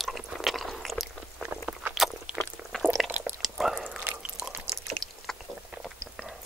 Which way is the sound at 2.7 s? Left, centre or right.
Centre.